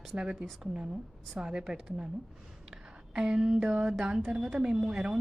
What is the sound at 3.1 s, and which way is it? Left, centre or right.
A woman's voice, centre.